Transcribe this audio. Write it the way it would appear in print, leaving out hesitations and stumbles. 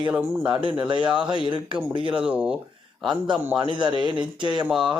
நடுநிலையாக இருக்க முடிகிறதோ அந்த மனிதரே நிச்சயமாக.